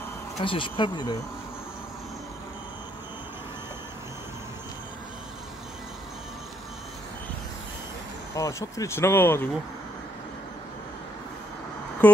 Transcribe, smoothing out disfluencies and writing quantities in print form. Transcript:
1시 18분이네요. 아, 셔틀이 지나가가지고.